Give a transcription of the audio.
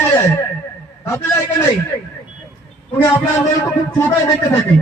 आहे, दाबलेलं आहे का नाही? तुम्ही आपलं आंदोलन तर खूप छोटं आहे त्यांच्यासाठी.